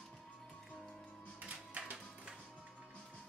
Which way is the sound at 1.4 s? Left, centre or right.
Right.